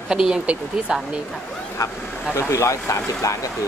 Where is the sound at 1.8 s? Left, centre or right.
Left.